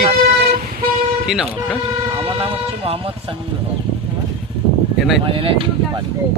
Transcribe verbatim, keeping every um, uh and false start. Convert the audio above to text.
কি নাম আপনার? আমার নাম হচ্ছে মোহাম্মদ সামিউল হক। এনআই। আমার এনআইটি বাড়ি।